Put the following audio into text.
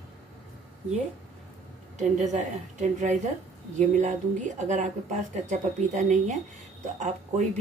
ये टेंडराइज़र ये मिला दूंगी। अगर आपके पास कच्चा पपीता नहीं है तो आप कोई भी।